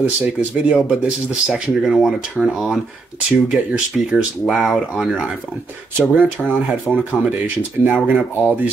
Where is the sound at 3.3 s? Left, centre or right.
Centre.